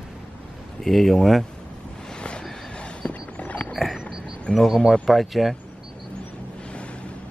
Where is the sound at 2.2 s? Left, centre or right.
Centre.